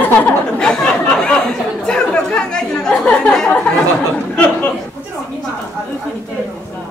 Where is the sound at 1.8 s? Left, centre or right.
Centre.